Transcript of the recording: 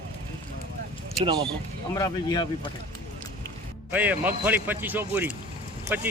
શું નામ આપણું? અમરાભાઈ વિહાભાઈ પટેલ. ભાઈ, મગફળી 2500 બોરી. 25.